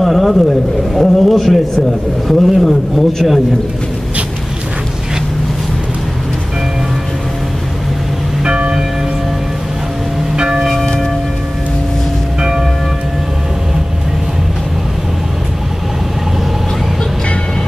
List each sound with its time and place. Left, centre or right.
0.0 s a sound: centre
0.9 s a man's voice: centre
8.5 s church bell: right
10.3 s church bell: right
10.6 s church bell: centre
12.4 s church bell: centre